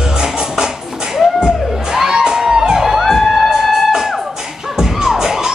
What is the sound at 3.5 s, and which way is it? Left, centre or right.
Music, centre.